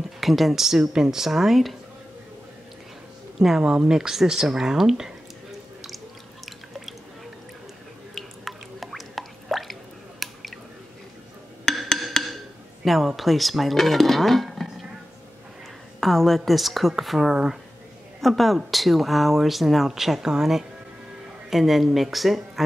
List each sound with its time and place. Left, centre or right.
0.2 s speech: centre
3.3 s speech: centre
3.6 s speech: centre
8.1 s drip: centre
12.8 s speech: centre
16.0 s speech: centre
18.2 s speech: centre